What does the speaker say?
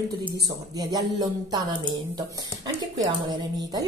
Di disordine, di allontanamento. Anche qui avevamo l'eremita. Io